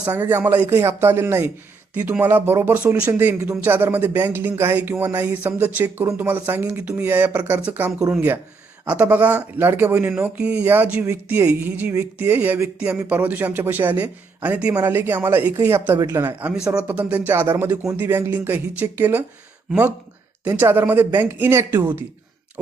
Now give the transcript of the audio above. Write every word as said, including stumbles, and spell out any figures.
सांगा की आम्हाला एकही हप्ता आलेला नाही. ती तुम्हाला बरोबर सोल्युशन देईन की तुमच्या आधारमध्ये बँक लिंक आहे किंवा नाही, समजा चेक करून तुम्हाला सांगेन की तुम्ही या या प्रकारचं काम करून घ्या. आता बघा लाडक्या बहिणींनो, की या जी व्यक्ती आहे, ही जी व्यक्ती आहे, या व्यक्ती आम्ही परवा दिवशी आमच्यापाशी आले आणि ती म्हणाले की आम्हाला एकही हप्ता भेटला नाही. आम्ही सर्वात प्रथम त्यांच्या आधारमध्ये कोणती बँक लिंक आहे ही चेक केलं, मग त्यांच्या आधारमध्ये बँक इनॅक्टिव्ह होती.